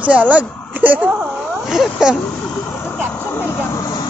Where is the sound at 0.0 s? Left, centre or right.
Right.